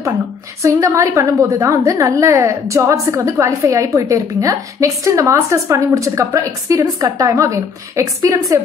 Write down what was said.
பண்ணும். ஸோ இந்த மாதிரி பண்ணும்போது தான் வந்து நல்ல ஜாப்ஸுக்கு வந்து குவாலிஃபை ஆகி போயிட்டே இருப்பீங்க. நெக்ஸ்ட் இந்த மாஸ்டர்ஸ் பண்ணி முடிச்சதுக்கு அப்புறம் எக்ஸ்பீரியன்ஸ் கட்டாயமா வேணும். எக்ஸ்பீரியன்ஸ்.